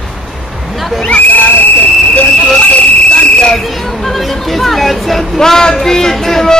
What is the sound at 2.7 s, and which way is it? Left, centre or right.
Cricket, left.